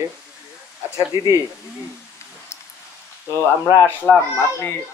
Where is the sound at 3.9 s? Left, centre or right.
Left.